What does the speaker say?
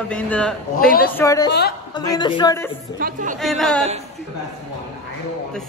Being the shortest. Being the shortest. And this